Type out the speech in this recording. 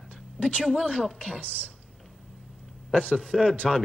But you will help Cass. That's the third time.